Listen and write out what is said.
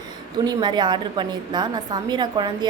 துணி மாதிரி ஆர்டர் பண்ணியிருந்தா. நான் சமீரா குழந்தைய.